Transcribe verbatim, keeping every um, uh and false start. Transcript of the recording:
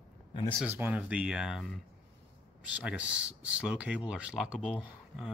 And this is one of the, um, I guess, Slocable or Slocable uh,